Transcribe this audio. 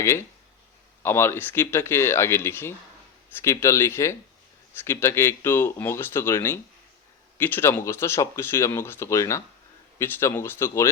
আগে আমার স্ক্রিপ্টটাকে আগে লিখি। স্ক্রিপ্টটা লিখে স্ক্রিপ্টটাকে একটু মুখস্থ করে নিই, কিছুটা মুখস্থ, সব কিছুই আমি মুখস্থ করি না, কিছুটা মুখস্থ করে।